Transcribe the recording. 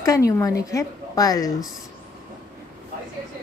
का न्यूमोनिक है पल्स।